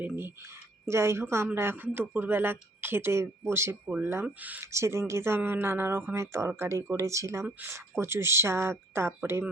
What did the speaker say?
যাই হোক, আমরা এখন দুপুরবেলা খেতে বসে পড়লাম। সেদিনকে তো আমি নানা রকমের তরকারি করেছিলাম, কচুর শাক, তারপরে।